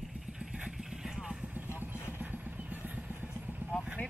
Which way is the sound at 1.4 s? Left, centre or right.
Right.